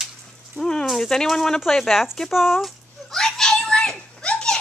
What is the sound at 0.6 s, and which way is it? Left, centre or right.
Sizzle, centre.